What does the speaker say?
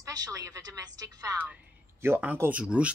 Especially of a domestic fowl. Your uncle's rooster.